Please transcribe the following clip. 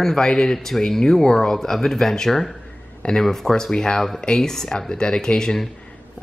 Invited to a new world of adventure. And then of course we have Ace at the dedication.